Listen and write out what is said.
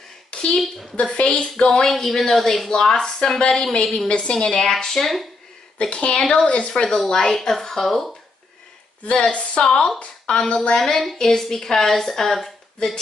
Keep the faith going even though they've lost somebody, maybe missing in action. The candle is for the light of hope. The salt on the lemon is because of the